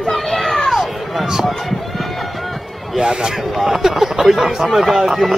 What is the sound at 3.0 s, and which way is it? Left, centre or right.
Speech, right.